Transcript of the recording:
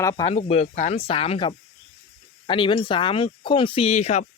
รับผานบุกเบิกผาน3ครับ อันนี้เป็น3โค้ง4ครับ